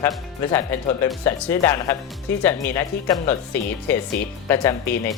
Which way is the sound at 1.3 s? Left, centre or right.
Centre.